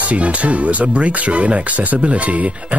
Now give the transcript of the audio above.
Seen too as a breakthrough in accessibility.